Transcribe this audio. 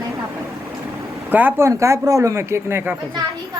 नाही कापायचं. का पण काय प्रॉब्लेम आहे केक नाही कापायचा? नाही.